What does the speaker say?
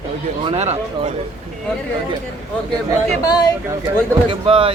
ഓണേറാ. Okay, bye. Okay, bye.